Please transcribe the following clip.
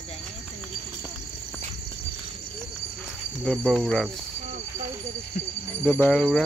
The Bauras. The Bauras.